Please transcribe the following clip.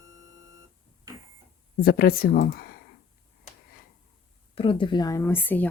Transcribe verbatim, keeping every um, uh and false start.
Запрацював. Продивляємося, як.